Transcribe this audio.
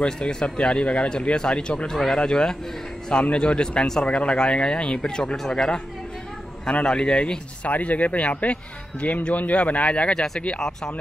इस तरह की सब तैयारी वगैरह चल रही है। सारी चॉकलेट्स वगैरह जो है सामने जो डिस्पेंसर वगैरह लगाए गए हैं, यहीं पर चॉकलेट्स वगैरह है ना डाली जाएगी। सारी जगह पे यहाँ पे गेम जोन जो है बनाया जाएगा। जैसे कि आप सामने।